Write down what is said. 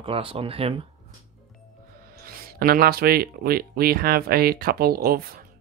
Glass on him. And then lastly, we have a couple of